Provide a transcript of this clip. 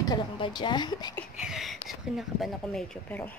Ka lang ba dyan? So, kinakabahan ako medyo, pero.